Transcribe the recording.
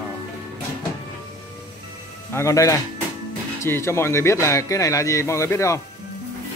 À, còn đây này, chỉ cho mọi người biết là cái này là gì, mọi người biết không?